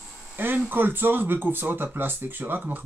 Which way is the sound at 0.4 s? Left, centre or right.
Right.